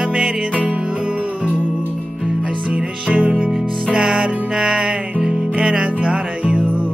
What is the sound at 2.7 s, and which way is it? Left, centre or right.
Music, right.